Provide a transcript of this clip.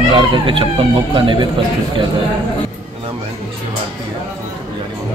श्रृंगार करके 56 भोग का नैवेद्य प्रस्तुत किया जाए। मेरा नाम महंत भारती है, मुख्य पुजारी।